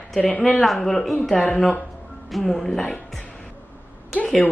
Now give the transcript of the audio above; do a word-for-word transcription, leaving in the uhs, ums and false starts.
Nell'angolo interno Moonlight. Chi è che